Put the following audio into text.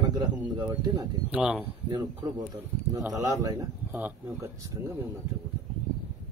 అనుగ్రహం ఉంది కాబట్టి నాకు నేను ఒక్కడు పోతాను. మేము తలార్లైనా మేము ఖచ్చితంగా మేము దాంట్లో పోతాం.